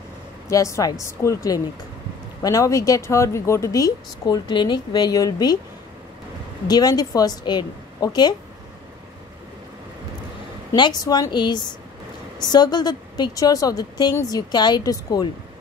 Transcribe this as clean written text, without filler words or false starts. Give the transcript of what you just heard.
Yes, right, school clinic. Whenever we get hurt, we go to the school clinic where you will be given the first aid. Okay. Next one is circle the pictures of the things you carry to school.